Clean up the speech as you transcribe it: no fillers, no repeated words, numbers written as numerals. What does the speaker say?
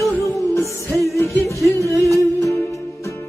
Sevgilim.